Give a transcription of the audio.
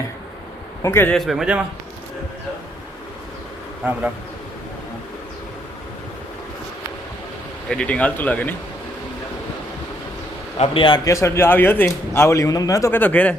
શું કે જયેશભાઈ, મજામાં? રામ રામ. એડિટિંગ હાલતું લાગે નહીં? આપણી આ કેસેટ જો આવી હતી, આ ઓલી હું તમને નતો કહેતો ઘેરે.